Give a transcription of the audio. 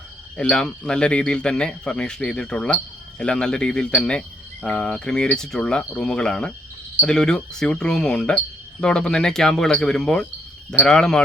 എല്ലാം നല്ല രീതിയിൽ തന്നെ ഫർണിഷ് ചെയ്തിട്ടുള്ള, എല്ലാം നല്ല രീതിയിൽ തന്നെ ക്രമീകരിച്ചിട്ടുള്ള റൂമുകളാണ്. അതിലൊരു സ്യൂട്ട് റൂമും ഉണ്ട്. അതോടൊപ്പം തന്നെ ക്യാമ്പുകളൊക്കെ വരുമ്പോൾ ധാരാളം.